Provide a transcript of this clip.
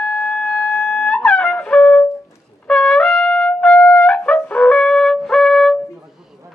(no speech)